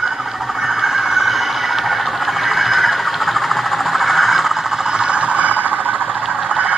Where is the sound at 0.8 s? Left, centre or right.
Centre.